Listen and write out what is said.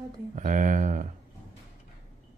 돼요. 예.